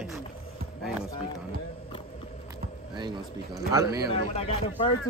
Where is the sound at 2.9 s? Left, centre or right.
Centre.